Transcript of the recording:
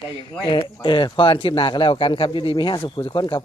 เออ พ้อกันคลิปหน้าก็แล้วกันครับ อยู่ดีมีแฮงสุผู้สุคนครับ